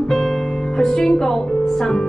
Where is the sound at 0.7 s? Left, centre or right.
Centre.